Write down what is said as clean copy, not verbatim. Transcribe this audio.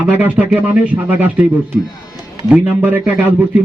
সাদা গাছটাকে মানে সাদা গাছটাই বসছি। 2 নাম্বার একটা গাছ বসছি।